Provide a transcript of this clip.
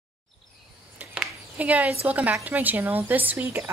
Hey guys, welcome back to my channel. This week